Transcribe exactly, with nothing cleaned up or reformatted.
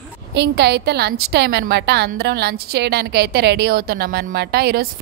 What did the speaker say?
ఇంకైతే lunch time అనమాట. అందరం లంచ్ చేయడానికి అయితే రెడీ అవుతున్నాం అనమాట. ఈరోజు.